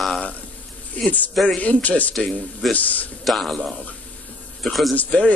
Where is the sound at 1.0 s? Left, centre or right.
Left.